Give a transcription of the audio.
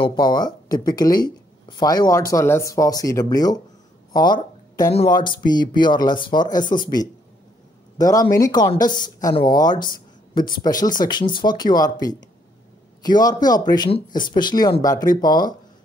Low power, typically 5 watts or less for CW or 10 watts PEP or less for SSB. There are many contests and awards with special sections for QRP. QRP operation, especially on battery power,